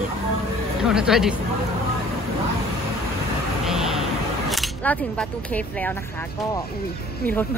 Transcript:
I wanna try this. เราถึงบาตูเคฟแล้วนะคะ ก็อุ้ยมีรถมา